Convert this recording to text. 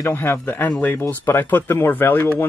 Don't have the end labels, but I put the more valuable ones.